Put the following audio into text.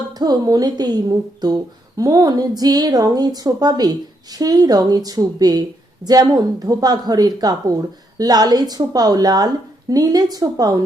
মনেতেই মুক্ত। মন যে রঙে ছোপাবে সেই রঙে ছুববে। যেমন ধোপাঘরের কাপড়, লালে ছোপাও লাল, নীলে ছোপাও।